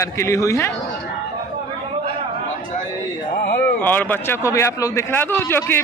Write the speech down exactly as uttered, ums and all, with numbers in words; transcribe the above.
के लिए हुई है। और बच्चा को भी आप लोग दिखला दो जो कि।